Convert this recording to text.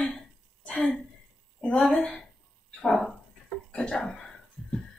10, 11, 12. Good job.